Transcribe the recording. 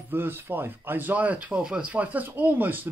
Verse 5. Isaiah 12 verse 5. That's almost the